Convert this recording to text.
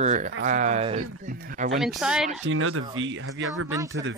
I went. Inside. Do you know the V? Have you ever been to the